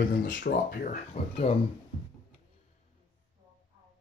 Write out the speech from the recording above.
Than the strop here, but.